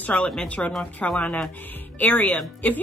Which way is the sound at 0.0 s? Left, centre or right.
Left.